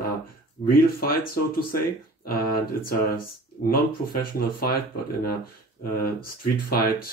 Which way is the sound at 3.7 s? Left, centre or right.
Left.